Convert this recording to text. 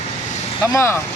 ನಮ್ಮ.